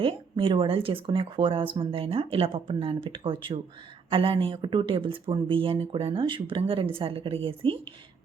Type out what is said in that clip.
మీరు వడలు చేసుకునే ఒక 4 అవర్స్ ముందైనా ఇలా పప్పును నానబెట్టుకోవచ్చు. అలానే ఒక 2 టేబుల్ స్పూన్ బియ్యాన్ని కూడా శుభ్రంగా 2 సార్లు కడిగేసి.